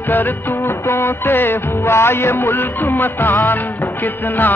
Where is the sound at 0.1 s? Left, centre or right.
Left.